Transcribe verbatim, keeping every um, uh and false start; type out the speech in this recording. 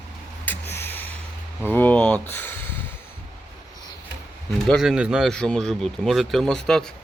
Вот. Даже не знаю, що може бути. Може, термостат?